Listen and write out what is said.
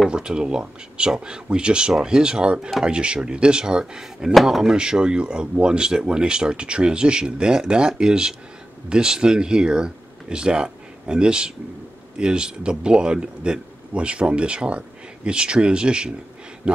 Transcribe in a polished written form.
Over to the lungs. So we just saw his heart, I just showed you this heart, and now I'm going to show you ones that when they start to transition. That is this thing here, is that, and this is the blood that was from this heart. It's transitioning. Now